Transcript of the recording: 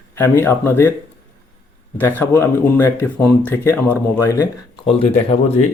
আমি আপনাদের দেখাবো, আমি অন্য একটি ফোন থেকে আমার মোবাইলে কল দিয়ে দেখাবো যে।